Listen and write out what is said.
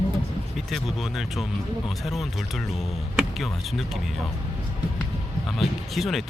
밑에 부분을 좀 새로운 돌들로 끼워 맞춘 느낌이에요. 아마 기존에.